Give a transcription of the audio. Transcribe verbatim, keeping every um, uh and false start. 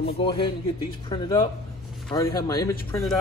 I'm gonna go ahead and get these printed up. I already have my image printed out.